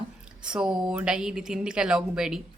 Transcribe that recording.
So daily ತಿನ್ನಲಿಕ್ಕೆಲ್ಲ ಹೋಗಬೇಡಿ.